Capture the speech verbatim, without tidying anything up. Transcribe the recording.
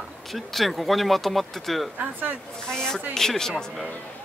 キッチンここにまとまってて、あ、そう、使いやすい。すっきりしてますね。